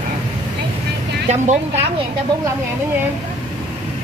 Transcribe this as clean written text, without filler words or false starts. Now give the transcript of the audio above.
148 ngàn, 145 ngàn mấy em.